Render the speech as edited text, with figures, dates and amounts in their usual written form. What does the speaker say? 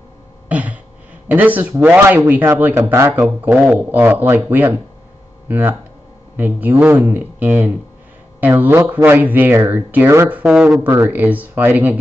And this is why we have like a backup goal. Like we have Nguyen in. And look right there. Derek Forbort is fighting.